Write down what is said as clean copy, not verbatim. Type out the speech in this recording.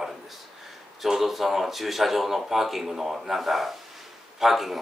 あるんです。ちょうどその駐車場のパーキングのなんかパーキングの。